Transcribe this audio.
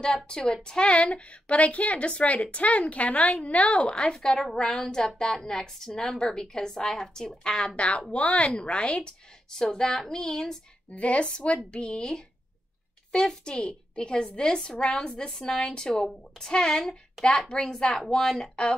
Up to a 10, but I can't just write a 10, can I? No, I've got to round up that next number because I have to add that 1, right? So that means this would be 50 because this rounds this 9 to a 10. That brings that 1 up.